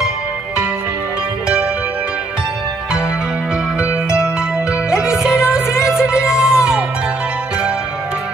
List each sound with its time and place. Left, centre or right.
3.8 s music: centre